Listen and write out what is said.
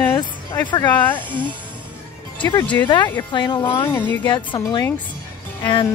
I forgot. Do you ever do that? You're playing along and you get some links and